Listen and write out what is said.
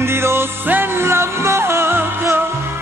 Tendidos en la hamaca.